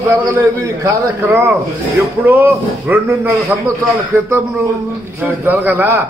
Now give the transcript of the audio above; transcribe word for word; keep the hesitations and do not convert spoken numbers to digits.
జరగలేదు ఈ కార్యక్రమం. ఎప్పుడో రెండున్నర సంవత్సరాల క్రితం నుంచి జరగలా.